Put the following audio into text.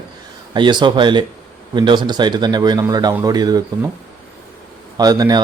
ISO file വിൻഡോസിന്റെ സൈറ്റിൽ തന്നെ പോയി നമ്മൾ ഡൗൺലോഡ് ചെയ്ത് വെക്കുന്നു. അത് തന്നെ.